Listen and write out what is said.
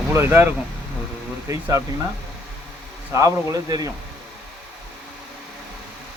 அவ்வளோ இதாக இருக்கும். ஒரு ஒரு கை சாப்பிட்டிங்கன்னா சாப்பிடக்குள்ளே தெரியும்.